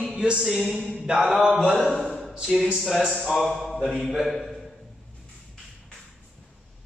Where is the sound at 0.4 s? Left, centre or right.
Centre.